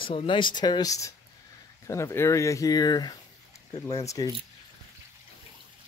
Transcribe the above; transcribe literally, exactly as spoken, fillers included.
So nice terraced kind of area here. Good landscape.